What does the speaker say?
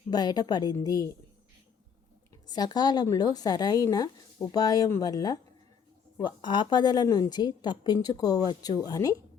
బయటపడింది. సకాలంలో సరైన ఉపాయం వల్ల ఆపదల నుంచి తప్పించుకోవచ్చు అని.